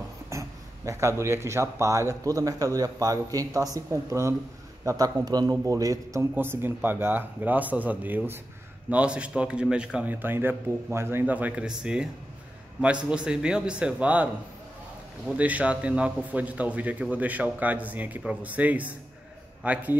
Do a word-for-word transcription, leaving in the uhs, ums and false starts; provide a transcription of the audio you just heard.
Mercadoria que já paga, toda mercadoria paga, o que a gente tá se comprando, já tá comprando no boleto, estamos conseguindo pagar, graças a Deus. Nosso estoque de medicamento ainda é pouco, mas ainda vai crescer. Mas se vocês bem observaram, eu vou deixar, até na hora que eu for editar o vídeo aqui, eu vou deixar o cardzinho aqui pra vocês. Aqui.